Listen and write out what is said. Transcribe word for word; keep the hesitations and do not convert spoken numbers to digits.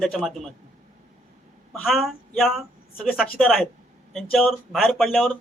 त्याच्या माध्यमातून. हा या सगळे साक्षीदार आहेत, त्यांच्यावर बाहेर पडल्यावर.